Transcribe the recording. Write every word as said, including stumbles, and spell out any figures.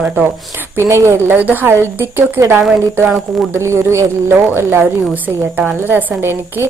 കേട്ടോ. പിന്നെ യെല്ലോ, ഇത് ഹൽദിക്കൊക്കെ ഇടാൻ വേണ്ടിയിട്ടാണ് കൂടുതൽ ഈ ഒരു യെല്ലോ എല്ലാവരും യൂസ് ചെയ്യട്ടോ. നല്ല രസമുണ്ട് എനിക്ക്.